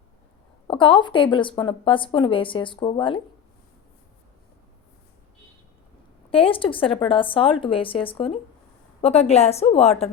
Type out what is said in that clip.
ఒక half table spoon పసుపును వేసేసుకోవాలి. టేస్ట్కి సరిపడా సాల్ట్ వేసేసుకొని ఒక గ్లాసు వాటర్.